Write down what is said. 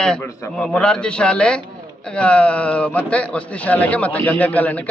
ಮೊರಾರ್ಜಿ ಶಾಲೆ ಮತ್ತೆ ವಸತಿ ಶಾಲೆಗೆ ಮತ್ತೆ ಗಂಗಾ ಕಲ್ಯಾಣಕ್ಕೆ.